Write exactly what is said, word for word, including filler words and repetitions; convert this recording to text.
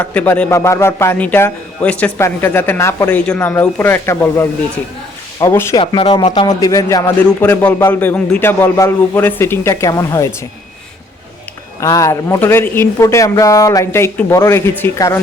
রাখতে পারে বা বারবার পানিটা ওয়েস্টেজ পানিটা যাতে না পড়ে, এই জন্য আমরা উপরে একটা বল বাল্ব দিয়েছি। অবশ্যই আপনারাও মতামত দিবেন যে আমাদের উপরে বল বাল্ব এবং দুইটা বল বাল্ব উপরে সেটিংটা কেমন হয়েছে। আর মোটরের ইনপুটে আমরা লাইনটা একটু বড় রেখেছি, কারণ।